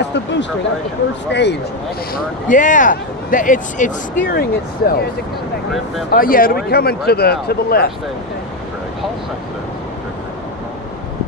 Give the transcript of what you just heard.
That's the booster. That's the first stage. Yeah, it's steering itself. Yeah, it'll be coming to the left.